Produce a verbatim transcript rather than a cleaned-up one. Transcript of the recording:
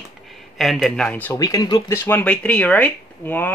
and then nine. So we can group this one by three, right? one.